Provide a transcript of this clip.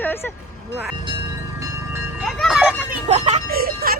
हे चला आता मी.